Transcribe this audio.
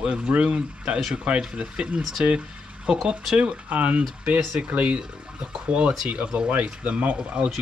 Of room that is required for the fittings to hook up to, and basically the quality of the light, the amount of algae.